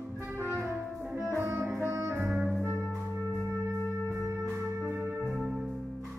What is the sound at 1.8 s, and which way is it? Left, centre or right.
Music, right.